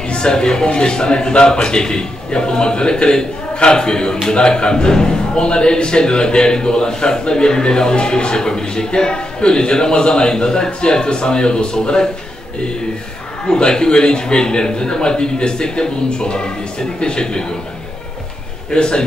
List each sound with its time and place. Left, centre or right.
0.1 s a man's voice: left
13.5 s a man's voice: left
18.7 s a man's voice: left